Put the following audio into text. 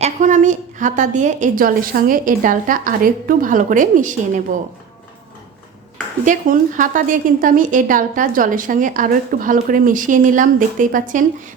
এখন আমি হাতা দিয়ে এই জলের সঙ্গে এই ডালটা আরও একটু ভালো করে মিশিয়ে নেব। দেখুন, হাতা দিয়ে কিন্তু আমি এই ডালটা জলের সঙ্গে আরও একটু ভালো করে মিশিয়ে নিলাম, দেখতেই পাচ্ছেন।